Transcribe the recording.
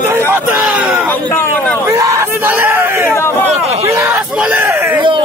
Bilas Mallick! Bilas Mallick!